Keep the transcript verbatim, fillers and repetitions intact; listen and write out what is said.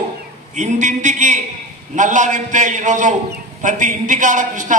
ఇంటింటికి నల్లా తిప్పితే ఈరోజు ప్రతి ఇంటికాడ కృష్ణా.